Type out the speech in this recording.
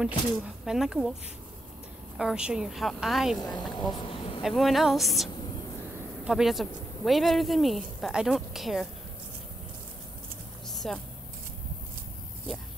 To run like a wolf, or show you how I run like a wolf. Everyone else probably does it way better than me, but I don't care. So, yeah.